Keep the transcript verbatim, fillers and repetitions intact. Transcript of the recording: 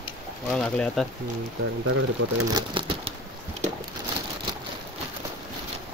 Wah, nggak kelihatan. Hmm, ntar, ntar kalau difotoin.